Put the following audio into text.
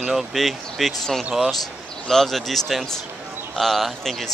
Big, big, strong horse. Love the distance. I think it's